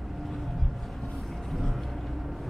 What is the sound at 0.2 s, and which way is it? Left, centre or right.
Vehicle, centre.